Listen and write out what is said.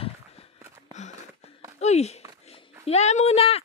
Uy! Yamuna!